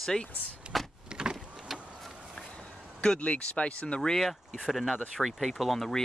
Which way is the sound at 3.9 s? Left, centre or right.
Centre.